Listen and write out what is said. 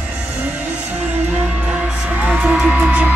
위해서라면 날.